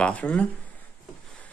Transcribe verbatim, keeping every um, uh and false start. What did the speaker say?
Bathroom.